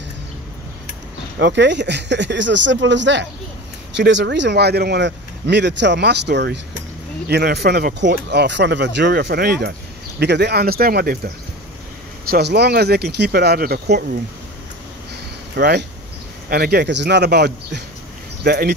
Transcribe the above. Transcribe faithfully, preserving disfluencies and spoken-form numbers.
Okay? It's as simple as that. See, there's a reason why they don't want me to tell my story, you know, in front of a court or in front of a jury or in front of anybody, because they understand what they've done. So as long as they can keep it out of the courtroom, right? And again, 'cause it's not about that any.